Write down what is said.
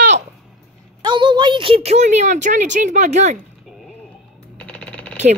Elmo, why you keep killing me when I'm trying to change my gun? Okay,